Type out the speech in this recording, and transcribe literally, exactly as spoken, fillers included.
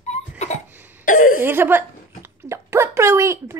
You need to put, put Bluey.